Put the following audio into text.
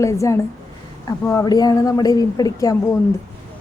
കോളേജാണ്. അപ്പോൾ അവിടെയാണ് നമ്മുടെ എവിൻ പഠിക്കാൻ പോകുന്നത്.